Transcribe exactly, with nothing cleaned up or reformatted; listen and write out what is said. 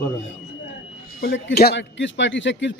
बोले किस क्या- पार्टी, किस पार्टी से किस।